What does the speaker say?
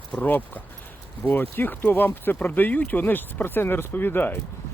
Пробка. Бо ті, хто вам це продають, вони ж про це не розповідають.